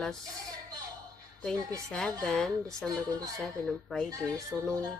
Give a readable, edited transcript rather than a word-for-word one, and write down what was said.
Last 27, December 27 ng Friday. So, nung